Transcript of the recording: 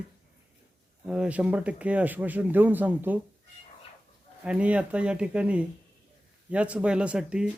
100% आश्वासन देऊन सांगतो. आणि आता या ठिकाणी याच बैलासाठी.